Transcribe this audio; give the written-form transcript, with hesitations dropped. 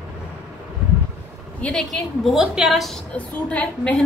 ये देखिए बहुत प्यारा सूट है।